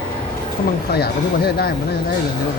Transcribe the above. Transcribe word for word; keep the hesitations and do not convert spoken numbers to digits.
ถ้ามันขยายไปทุกประเทศได้มันน่าจะได้เงินเยอะ